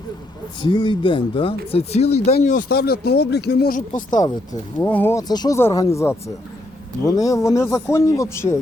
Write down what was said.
Цілий день, да? Це цілий день його ставлять на облік, не можуть поставити. Ого, це що за організація? Вони законні взагалі?